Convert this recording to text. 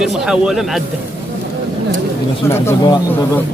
محاولة مع الدرب. دابا اسمع، دابا.